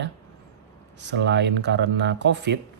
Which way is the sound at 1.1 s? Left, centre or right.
Right.